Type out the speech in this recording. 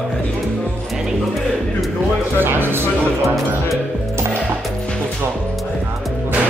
Dude, no one expected to push the fucking shit. What's wrong?